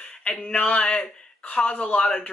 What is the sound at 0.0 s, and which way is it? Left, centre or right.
Speech, left.